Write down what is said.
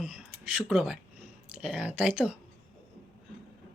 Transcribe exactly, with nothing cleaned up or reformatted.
শুক্রবার, তাই তো?